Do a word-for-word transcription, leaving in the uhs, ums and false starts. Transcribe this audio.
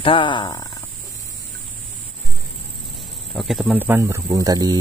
Mantap. Oke teman-teman, berhubung tadi.